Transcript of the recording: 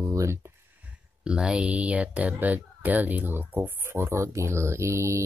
من يتبدل الكفر بالإيمان.